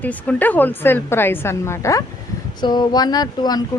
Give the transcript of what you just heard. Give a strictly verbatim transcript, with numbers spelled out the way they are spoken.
తీసుకుంటే wholesale price అన్నమాట. So one or two అనుకుంటే.